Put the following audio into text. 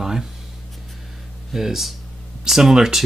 Is similar to